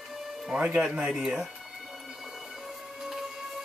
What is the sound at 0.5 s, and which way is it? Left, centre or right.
Music, right.